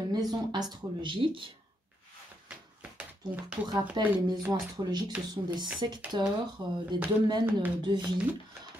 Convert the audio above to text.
Maison astrologique. Donc pour rappel, les maisons astrologiques, ce sont des secteurs, des domaines de vie.